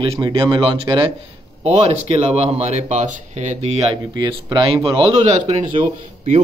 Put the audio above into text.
English medium में launch करा है। और इसके अलावा हमारे पास है the IBPS Prime for all those aspirants जो पीओ।